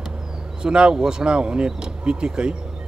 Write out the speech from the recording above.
चुनाव घोषणा हुने बित्तिकै।